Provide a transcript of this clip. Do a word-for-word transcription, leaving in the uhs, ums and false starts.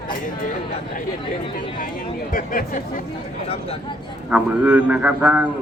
เอามืออื่นนะครับทาง